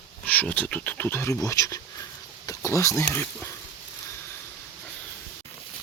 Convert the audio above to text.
Що це тут? Тут грибочок. Та класний гриб.